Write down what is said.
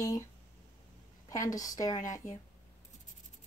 Panda's staring at you.